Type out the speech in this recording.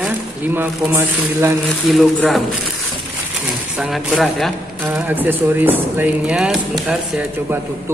5,9 kg. Nah, sangat berat ya. Aksesoris lainnya sebentar saya coba tutup.